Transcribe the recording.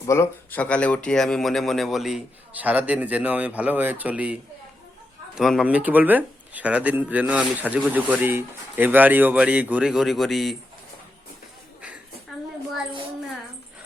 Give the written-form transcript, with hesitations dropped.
বলো, সকালে উঠিয়ে আমি মনে মনে বলি, সারাদিন যেন আমি ভালো হয়ে চলি। তোমার মাম্মি কি বলবে? সারাদিন যেন আমি সাজুগুজু করি, এ বাড়ি ও বাড়ি ঘুরে ঘুরি করি। আমি বলবো না।